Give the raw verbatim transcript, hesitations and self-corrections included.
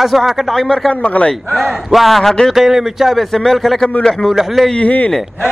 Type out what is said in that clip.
Waxaa ka dhacay markaan maqlay, waxaa xaqiiqa inay mijaabese meel kale ka muulax muulax leeyihiine.